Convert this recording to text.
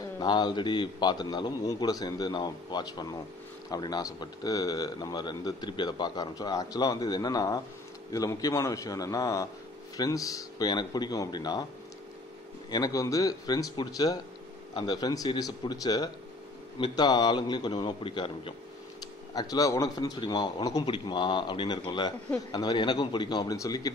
நான் ஆல்ரெடி பார்த்துருந்தாலும் உன் கூட சேர்ந்து நான் வாட்ச் பண்ணணும் அப்படின்னு ஆசைப்பட்டுட்டு நம்ம ரெண்டு திருப்பி அதை பார்க்க ஆரம்பித்தோம். ஆக்சுவலாக வந்து இது என்னென்னா, இதில் முக்கியமான விஷயம் என்னென்னா, ஃப்ரெண்ட்ஸ் இப்போ எனக்கு பிடிக்கும் அப்படின்னா, எனக்கு வந்து ஃப்ரெண்ட்ஸ் பிடிச்ச அந்த ஃப்ரெண்ட்ஸ் சீரீஸை பிடிச்ச மித்த ஆளுங்களையும் கொஞ்சம் கொஞ்சமாக பிடிக்க ஆரம்பிக்கும். ஆக்சுவலாக உனக்கு ஃப்ரெண்ட்ஸ் பிடிக்குமா, உனக்கும் பிடிக்குமா அப்படின்னு இருக்கும்ல, அந்த மாதிரி எனக்கும் பிடிக்கும் அப்படின்னு சொல்லி.